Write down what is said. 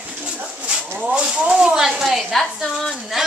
Oh, boy. He's like, wait, that's Don and that's.